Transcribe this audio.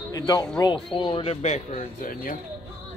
It don't roll forward or backwards on you.